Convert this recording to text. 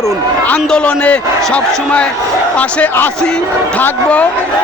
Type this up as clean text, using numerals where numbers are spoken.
আন্দোলনে সবসময় পাশে আছি, থাকবো।